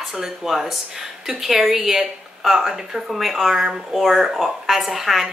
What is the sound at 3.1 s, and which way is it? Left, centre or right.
A woman's voice, centre.